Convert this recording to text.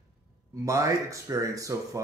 My experience so far.